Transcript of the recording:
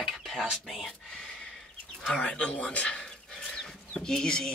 Past me. All right, little ones. Easy.